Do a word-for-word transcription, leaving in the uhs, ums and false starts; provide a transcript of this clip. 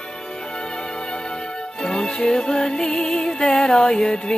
Don't you believe that all your dreams?